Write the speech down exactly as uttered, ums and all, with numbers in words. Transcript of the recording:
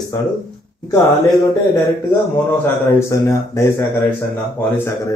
ఇస్తాడు. ఇంకా లేదు అంటే డైరెక్ట్ గా మోనోసాకరైడ్స్ అయినా, డైసాకరైడ్స్ అయినా, పాలీసాకరైడ్స్.